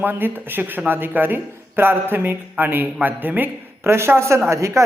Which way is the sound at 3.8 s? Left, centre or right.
Right.